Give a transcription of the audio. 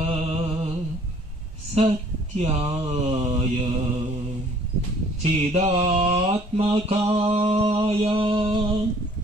సత్యాయ చిదాత్మకాయ.